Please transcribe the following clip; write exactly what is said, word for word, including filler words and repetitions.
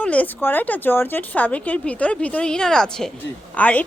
Less করা, এটা georgette ফ্যাব্রিকের ভিতরে, ভিতরে ইনার আছে। জি। আর।